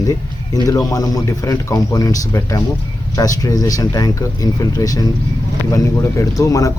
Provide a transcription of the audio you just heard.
ఇందులో మనము different components పెట్టాము. Pasteurisation tank, infiltration ఇవన్నీ కూడా పెడుతూ మనకు.